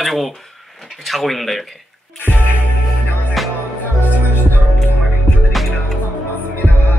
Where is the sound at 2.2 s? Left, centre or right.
Left.